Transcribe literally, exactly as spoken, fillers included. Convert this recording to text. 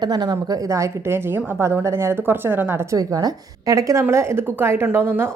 പെട്ടെന്ന് തന്നെ നമുക്ക് ഇതായി കിട്ടുകയും ചെയ്യും. അപ്പോൾ അതുകൊണ്ട് തന്നെ ഞാനിത് കുറച്ച് നേരം ഒന്ന് അടച്ചു വയ്ക്കുകയാണ്. ഇടയ്ക്ക് നമ്മൾ ഇത് കുക്കായിട്ടുണ്ടോ എന്നൊന്ന്.